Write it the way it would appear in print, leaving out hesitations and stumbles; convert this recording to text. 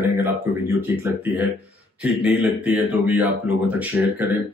अगर आपको वीडियो ठीक लगती है, ठीक नहीं लगती है तो भी आप लोगों तक शेयर करें।